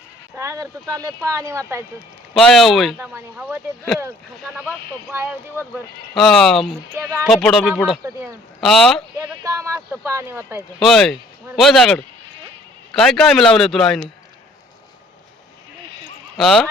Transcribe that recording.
सागरचं चाललंय पाणी वाटायचं. पाया होय. दमाने हवं ते खकाना बसतो पाया दिवसभर. हा. त्याचं काम फपडा बिपडा. असतं ते. हा. त्याचं काम असतं पाणी वाटायचं. होय होय. सागर, काय काय मी लावलंय तुला आईने? हा.